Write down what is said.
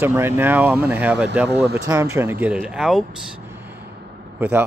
Right now, I'm gonna have a devil of a time trying to get it out without